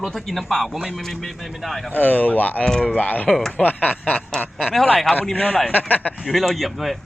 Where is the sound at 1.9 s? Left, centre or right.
Left.